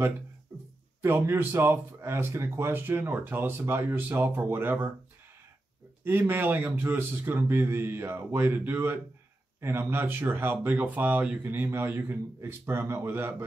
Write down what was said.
But film yourself asking a question or tell us about yourself or whatever. Emailing them to us is going to be the way to do it. And I'm not sure how big a file you can email. You can experiment with that. But